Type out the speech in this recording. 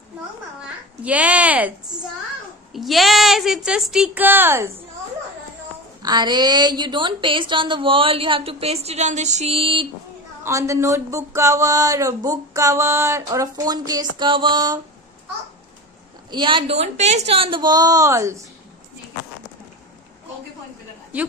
No, Mama. Yes. No. Yes, it's a stickers. No, no, no, no. Arey, you don't paste on the wall. You have to paste it on the sheet, on the notebook cover or book cover or a phone case cover. Oh. Yeah, don't paste on the walls. You.